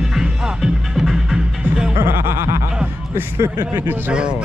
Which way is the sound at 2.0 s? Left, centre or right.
Right.